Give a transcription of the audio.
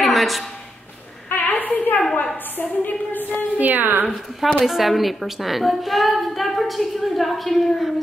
Pretty much. I think I'm, what, 70%? Yeah, probably 70%. But that particular documentary was